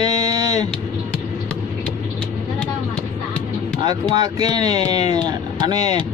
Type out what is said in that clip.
Aku make ni, anu.